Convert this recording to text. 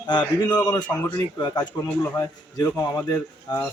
বিভিন্ন রকমের সাংগঠনিক কাজকর্মগুলো হয়, যেরকম আমাদের।